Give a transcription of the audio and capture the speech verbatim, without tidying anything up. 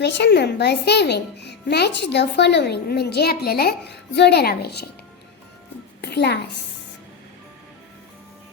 Question number seven match the following म्हणजे आपल्याला जोड्या लावायच्या आहेत. ग्लास.